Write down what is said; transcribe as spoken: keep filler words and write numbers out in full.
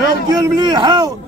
ديال مليحة.